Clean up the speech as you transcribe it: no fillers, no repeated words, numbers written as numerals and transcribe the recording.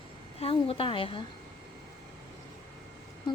แพ้หูกระต่ายค่ะ